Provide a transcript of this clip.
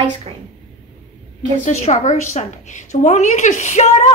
Ice cream. With the strawberry sundae. So why don't you just shut up?